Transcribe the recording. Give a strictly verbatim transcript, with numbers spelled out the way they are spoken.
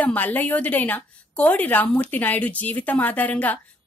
మల్లయోధుడైన కోడి రామ్మూర్తి నాయుడు జీవితం ఆధారంగా.